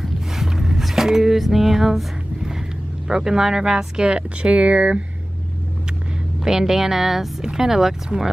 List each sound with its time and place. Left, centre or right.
0.0 s a sound: centre
1.3 s speech: centre
3.1 s speech: centre
4.1 s speech: right
6.4 s speech: centre